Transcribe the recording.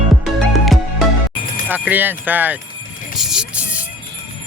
આ ક્રિયાંશભાઈ.